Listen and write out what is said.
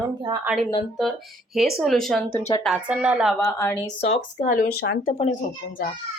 घ्या आणि नंतर हे सोल्युशन तुमच्या टाचांना लावा आणि सॉक्स घालून शांतपणे झोपून जा.